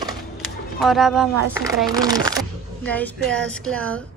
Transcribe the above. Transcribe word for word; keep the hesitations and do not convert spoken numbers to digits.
और अब हमारे साथ रहेगी नीचे। गाइस प्रयास के।